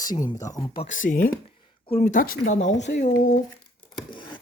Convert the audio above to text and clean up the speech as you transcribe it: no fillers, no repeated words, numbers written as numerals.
입니다. Unboxing. 구름이 다친다. 나오세요.